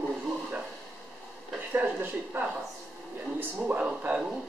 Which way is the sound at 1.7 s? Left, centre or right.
Right.